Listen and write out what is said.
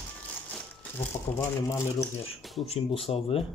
W opakowaniu mamy również klucz imbusowy.